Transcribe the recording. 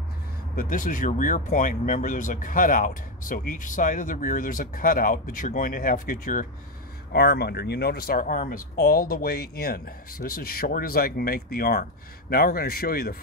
But this is your rear point. Remember, there's a cutout. So each side of the rear, there's a cutout that you're going to have to get your arm under. You notice our arm is all the way in. So this is short as I can make the arm. Now we're going to show you the